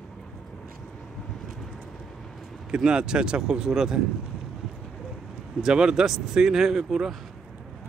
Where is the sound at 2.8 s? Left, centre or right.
Centre.